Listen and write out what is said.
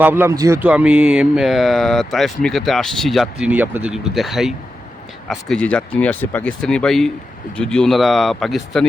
ভাবলাম যেহেতু আমি তায়েফ মিকাতে আসছি যাত্রী নিয়ে, আপনাদেরকে একটু দেখাই। আজকে যে যাত্রী নিয়ে আসছে পাকিস্তানি ভাই, যদিও ওনারা পাকিস্তানি।